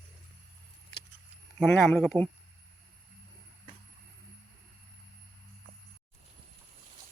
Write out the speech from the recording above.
งามๆเลยครับผม